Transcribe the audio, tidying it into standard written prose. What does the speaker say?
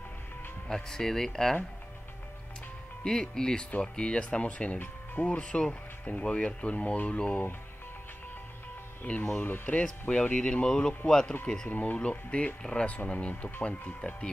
Accede a. Y listo, aquí ya estamos en el curso. Tengo abierto el módulo 3. Voy a abrir el módulo 4, que es el módulo de razonamiento cuantitativo.